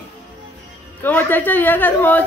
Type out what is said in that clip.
Como chacha bien hermoso.